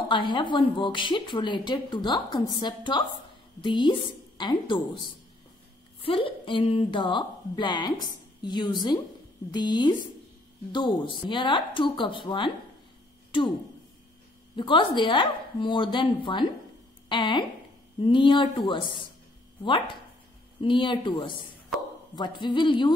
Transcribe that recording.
I have one worksheet related to the concept of these and those. Fill in the blanks using these, those. Here are two cups, 1, 2. Because they are more than one and near to us. What? Near to us. What we will use?